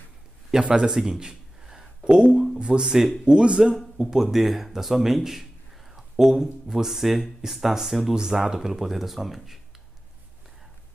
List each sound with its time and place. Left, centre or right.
0.5 s a sound: centre
2.0 s speech: right
4.0 s a man's voice: centre